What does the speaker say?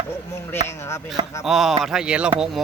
6 โมงแลงอะครับพี่น้องครับ อ๋อ ถ้าเย็นแล้ว 6 โม